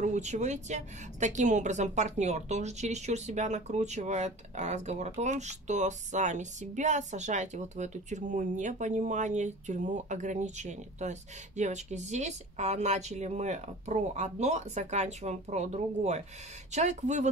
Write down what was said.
Накручиваете. Таким образом, партнер тоже чересчур себя накручивает. Разговор о том, что сами себя сажаете вот в эту тюрьму непонимания, тюрьму ограничений. То есть, девочки, здесь начали мы про одно, заканчиваем про другое. Человек вывод.